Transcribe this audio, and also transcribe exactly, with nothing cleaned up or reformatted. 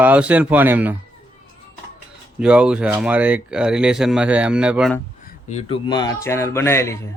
આવશે ને ફોન એમનો. જો આવું છે, અમારે એક રિલેશનમાં છે, એમને પણ યુટ્યુબમાં ચેનલ બનાવેલી છે.